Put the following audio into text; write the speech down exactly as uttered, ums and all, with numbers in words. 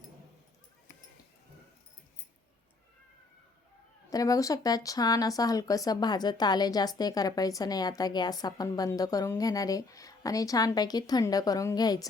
तर बघू शकता छान असं हलकंसं भाजत आलं, जास्त करपायचं नाही. आता गॅस आपण बंद करून घेणार आहे आणि छानपैकी थंड करून घ्यायचं.